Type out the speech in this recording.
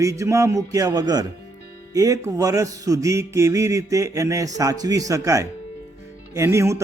ફ્રીજમાં મૂક્યા વગર એક વર્ષ સુધી કેવી રીતે એને સાચવી શકાય એની હું